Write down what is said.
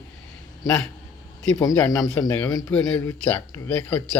นะ ที่ผมอยากนำเสนอเพื่อนๆได้รู้จักได้เข้าใจ